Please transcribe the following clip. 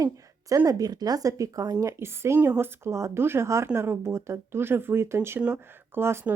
Це набір для запікання із синього скла. Дуже гарна робота, дуже витончено, класно.